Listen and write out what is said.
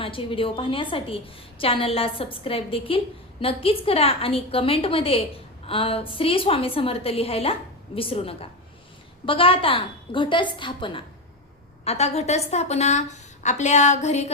Video पाहण्यासाठी चॅनलला subscribe देखील नक्कीच करा आणि कमेंटमध्ये श्री स्वामी समर्थ लिहायला विसरू नका. बघा, आता घटस्थापना. आता घटस्थापना आपल्या घरी.